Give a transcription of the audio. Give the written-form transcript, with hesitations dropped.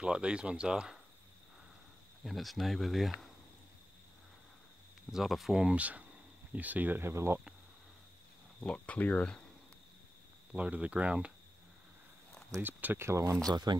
Like these ones are, and its neighbour there. There's other forms you see that have a lot clearer low to the ground. These particular ones, I think,